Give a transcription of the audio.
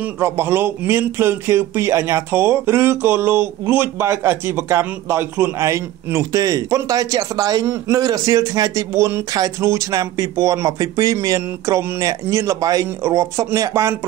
របស់លោកមានភ្លើងខៀវពីអាជ្ញាធរ ឬក៏លោកលួចបើកអាជីវកម្មដោយខ្លួនឯងនោះទេ។ ប៉ុន្តែជាក់ស្ដែងនៅរសៀលថ្ងៃទី4ខែធ្នូឆ្នាំ2022 មានក្រុមអ្នកញៀនល្បែងរាប់សិបនាក់បាន